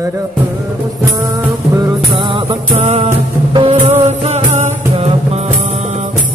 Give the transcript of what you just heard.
Ada pemusnah, perosak bangsa, perosak agama.